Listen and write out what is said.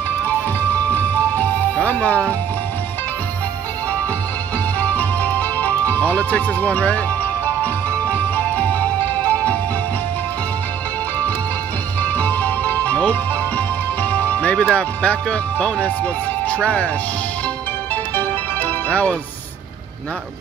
Come on. All it takes is one, right? Nope. Maybe that backup bonus was trash. That was not.